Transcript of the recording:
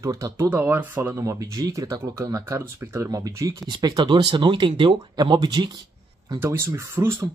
Tá toda hora falando Moby Dick, ele tá colocando na cara do espectador Moby Dick. Espectador, você não entendeu, é Moby Dick. Então isso me frustra um